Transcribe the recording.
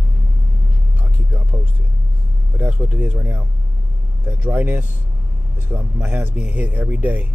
I'll keep y'all posted. But that's what it is right now. That dryness is because my hands being hit every day.